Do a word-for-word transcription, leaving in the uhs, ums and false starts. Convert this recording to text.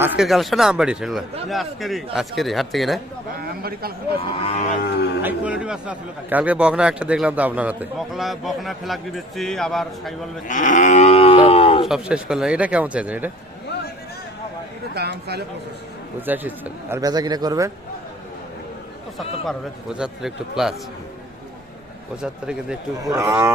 আজকের কালেকশন আমবাড়ি সেগুলো? আজকেরই। আজকেরই হাট থেকে না? আমবাড়ি কালেকশন তো সব হাই কোয়ালিটি বাচ্চা ছিল কালকে। কালকে বকনা একটা দেখলাম তো আপনার হাতে। বকলা বকনা ফেলাক বেচছি, আবার সাইবল বেচছি। সব সব শেষ করলেন। এটা কেমন চাইছেন এটা? এটা দাম চাইলে পঁচাশি। পঁচাশি চাল। আর বেচা কিনা করবেন? পঁচাত্তর পার হবে। পঁচাত্তর একটু প্লাস, পঁচাত্তরে কিন্তু একটু উপরে।